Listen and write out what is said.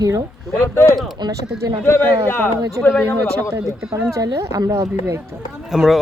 Hero. ওনার সাথে যে নাটকটা করা হয়েছে, এটা বের হয়েছে, আপনারা দেখতে পারেন চাইলে। আমরা অবিবাহিত। আমরা।